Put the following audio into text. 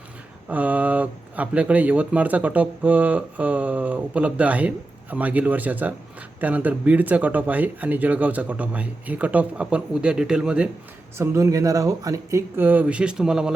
आपल्याकडे यवतमाळचा cut off उपलब्ध आहे मागील वर्षाचा, त्यानंतर बीडचा कट ऑफ आहे आणि जळगावचा कट ऑफ आहे. हे कट ऑफ आपण उद्या डिटेलमध्ये समजून घेणार आहोत. आणि एक विशेष तुम्हाला मला.